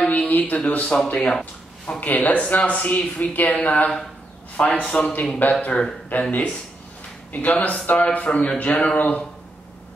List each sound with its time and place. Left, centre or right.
0.1 s speech: left
0.9 s speech: centre
2.0 s a man's voice: left; by 5.1 s centre
5.4 s speech: left
6.1 s a man's voice: left
7.3 s a man's voice: left